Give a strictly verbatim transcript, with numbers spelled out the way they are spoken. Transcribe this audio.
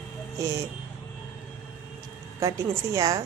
ये कटिंग से या।